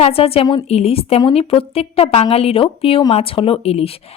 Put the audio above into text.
রাজা যেমন ইলিশ, তেমনি প্রত্যেকটা বাঙালিরও প্রিয় মাছ হলো ইলিশ।